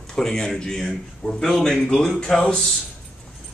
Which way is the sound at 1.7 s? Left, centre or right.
Centre.